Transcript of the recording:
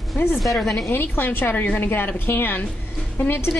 This is better than any clam chowder you're going to get out of a can. And it didn't